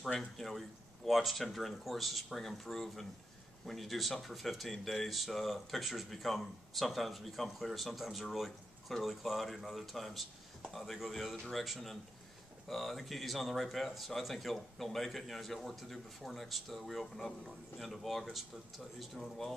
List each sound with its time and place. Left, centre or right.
0.0 s speech: centre